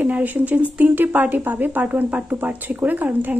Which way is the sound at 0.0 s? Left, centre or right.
Right.